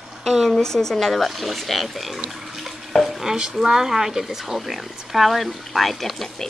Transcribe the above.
And this is another what closet I was in. And I just love how I did this whole room. It's probably my definite favorite.